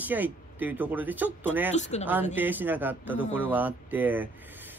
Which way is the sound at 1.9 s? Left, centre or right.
Centre.